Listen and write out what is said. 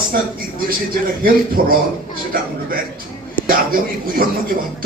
সমাজতান্ত্রিক দেশে যেটা health for all, সেটা আমরা ব্যর্থ। আগামী প্রজন্মকে ভাবতে।